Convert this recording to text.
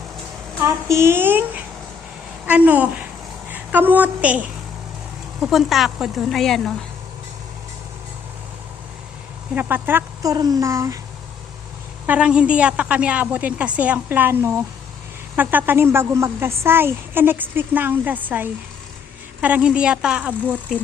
Ating, ano, kamote. Pupunta ako dun. Ayan, oh. Pinapatraktor na. Parang hindi yata kami aabutin kasi ang plano, magtatanim bago magdasay. Eh, next week na ang dasay. Parang hindi yata aabutin.